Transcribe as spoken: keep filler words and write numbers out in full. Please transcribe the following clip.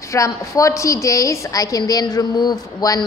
From forty days, I can then remove one.